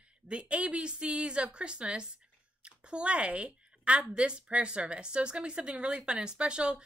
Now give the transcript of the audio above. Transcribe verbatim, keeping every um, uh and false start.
The A B Cs of Christmas play at this prayer service. So it's gonna be something really fun and special.